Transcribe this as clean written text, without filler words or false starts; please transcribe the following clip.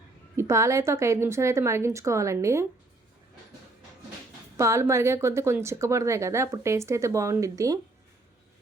ఈ పాలు అయితే ఒక 5 నిమిషాలు అయితే మరిగించుకోవాలండి. పాలు మరిగే కొద్దీ కొంచెం చిక్కబడతాయి కదా, అప్పుడు టేస్ట్ అయితే బాగుండిద్ది.